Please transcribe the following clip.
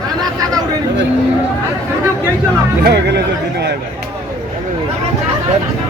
গেলে তো দিন হয় ভাই।